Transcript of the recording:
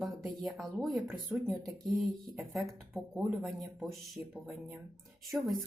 Де є алоє, присутній такий ефект поколювання, пощипування. Що ви